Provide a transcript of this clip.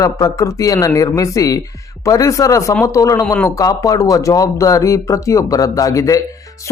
ಪ್ರಕೃತಿಯನ್ನು ನಿರ್ಮಿಸಿ ಪರಿಸರ ಸಮತೋಲನವನ್ನು ಕಾಪಾಡುವ ಜವಾಬ್ದಾರಿ ಪ್ರತಿಯೊಬ್ಬರದ್ದಾಗಿದೆ.